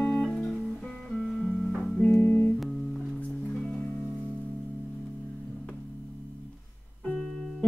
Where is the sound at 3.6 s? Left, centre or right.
Left.